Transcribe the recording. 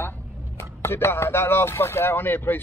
Tip that last bucket out on here, please.